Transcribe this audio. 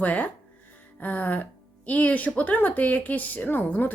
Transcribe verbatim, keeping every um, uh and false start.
В. Е, І щоб отримати якийсь ну, внутрішній.